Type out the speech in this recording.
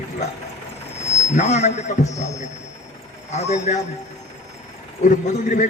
നാണം കെട്ട പ്രസ്താവനകൾ, അതെല്ലാം ഒരു മതനിരപേക്ഷ.